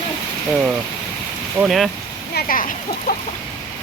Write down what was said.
โอ้ เนี่ย เนี่ยกะ